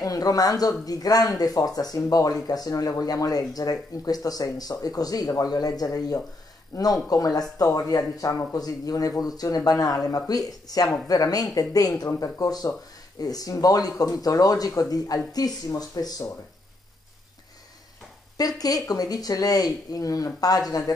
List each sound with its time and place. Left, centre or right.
0.0 s speech: left
18.6 s speech: left